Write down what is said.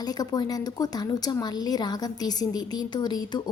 రాలేకపోయినందుకు తనూజ మళ్ళీ రాగం తీసింది. దీంతో రీతు.